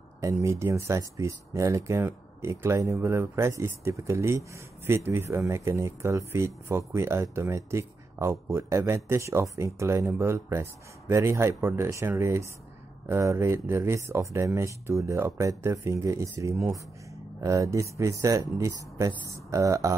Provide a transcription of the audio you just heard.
And medium-sized piece. The inclinable press is typically fit with a mechanical feed for quick automatic output. Advantage of inclinable press: very high production rates, the risk of damage to the operator finger is removed. This press are